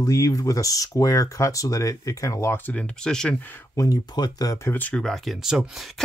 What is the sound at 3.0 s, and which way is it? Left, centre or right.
Speech, centre.